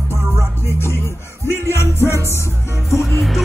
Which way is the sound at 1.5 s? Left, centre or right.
Left.